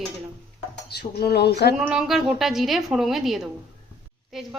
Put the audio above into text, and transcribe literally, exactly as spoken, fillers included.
দিয়ে দিলাম। শুকনো লঙ্কা, শুকনো লঙ্কার গোটা জিরে ফোড়নে দিয়ে দেবো। তেজপাতা।